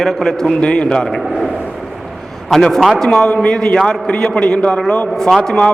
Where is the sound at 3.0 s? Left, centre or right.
Centre.